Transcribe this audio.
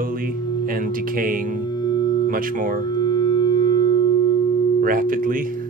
And decaying much more rapidly.